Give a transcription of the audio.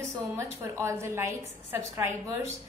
So much for all the likes, subscribers.